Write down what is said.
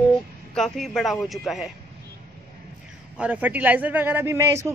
काफ़ी बड़ा हो चुका है। और फर्टिलाइज़र वगैरह भी मैं इसको